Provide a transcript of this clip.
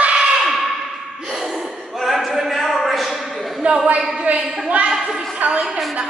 What I'm doing now or what I should be doing? No, what you're doing. You want to be telling him that.